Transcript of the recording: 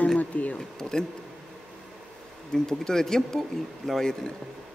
Emotivo. Es potente. De un poquito de tiempo y la vaya a tener.